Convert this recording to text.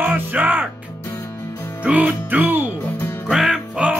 Shark. Doo doo, Grandpa.